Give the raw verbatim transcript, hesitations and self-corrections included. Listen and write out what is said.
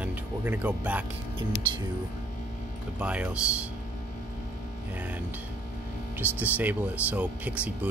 And we're going to go back into the BIOS and just disable it so P X E boot.